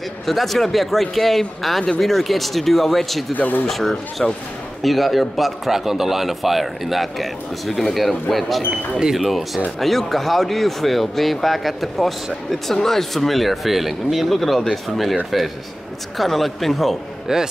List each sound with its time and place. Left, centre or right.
0.3 s speech: centre
3.3 s speech: left
3.6 s speech: centre
4.8 s speech: centre
16.2 s speech: centre
17.3 s speech: centre